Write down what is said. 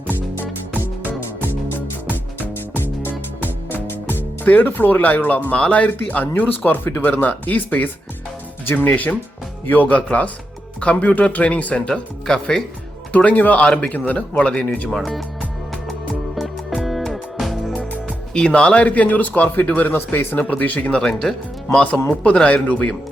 Third ഫ്ലോറിലായുള്ള 4500 square feet വരുന്ന ഈ space gymnasium, yoga class, computer training centre, cafe തുടങ്ങിയവ ആരംഭിക്കുന്നതിന് വളരെ അനുയോജ്യമാണ്. ഈ 4500 സ്ക്വയർ ഫീറ്റ് വരുന്ന സ്പേസിന് പ്രതീക്ഷിക്കുന്ന റെന്റ് മാസം 30,000 രൂപയും.